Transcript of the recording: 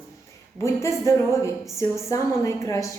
Будьте здорові, всього самого найкращого.